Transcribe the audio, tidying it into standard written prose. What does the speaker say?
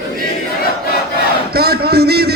കാട്ടുനീതി.